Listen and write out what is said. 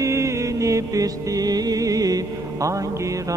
Οι πιστοί άγκυρα.